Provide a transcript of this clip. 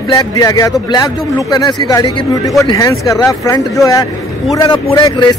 Black दिया गया। तो ब्लैक जो लुक है ना इसकी गाड़ी की ब्यूटी को एनहेंस कर रहा है। फ्रंट जो है पूरा का पूरा एक रेसिंग।